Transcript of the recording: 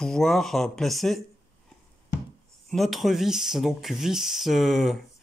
Pouvoir placer notre vis. Donc vis.